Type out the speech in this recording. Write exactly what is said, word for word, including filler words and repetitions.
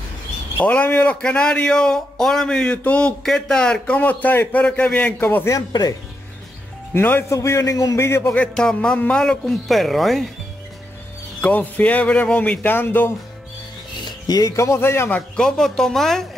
Hola amigos los canarios, hola amigos YouTube, ¿qué tal? ¿Cómo estáis? Espero que bien, como siempre. No he subido ningún vídeo porque está más malo que un perro, ¿eh? Con fiebre, vomitando. ¿Y cómo se llama? ¿Cómo tomar